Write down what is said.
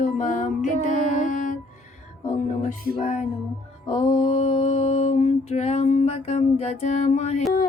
মামৃতাৎ। ওম নমঃ শিবায় নমঃ। ওম ত্র্যম্বকম যজামহে।